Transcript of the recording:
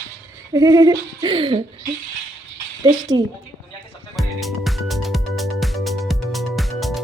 Tasty.